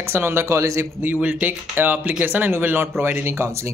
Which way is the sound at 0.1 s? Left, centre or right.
Right.